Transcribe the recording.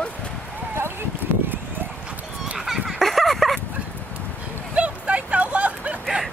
都唔使走啊！